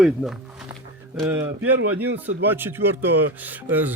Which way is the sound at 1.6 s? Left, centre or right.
Right.